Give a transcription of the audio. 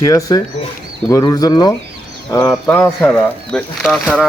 আছে গরুর জন্য। তাছাড়া।